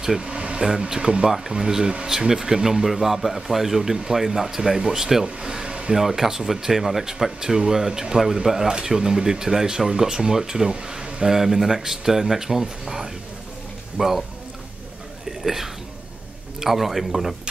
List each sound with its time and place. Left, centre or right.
0.2 s a sound: right
0.7 s speech: centre
5.9 s speech: centre
15.4 s a man's voice: centre